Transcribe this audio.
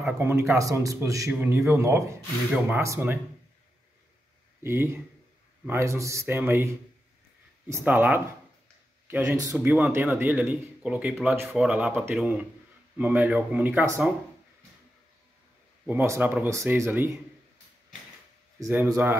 A comunicação do dispositivo nível 9, nível máximo, né? E mais um sistema aí instalado, que a gente subiu a antena dele ali, coloquei pro lado de fora lá para ter uma melhor comunicação. Vou mostrar para vocês ali. Fizemos a